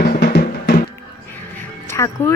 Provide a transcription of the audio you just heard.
ঠাকুর।